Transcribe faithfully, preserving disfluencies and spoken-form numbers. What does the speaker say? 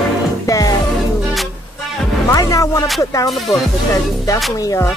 that you might not want to put down the book because it's definitely a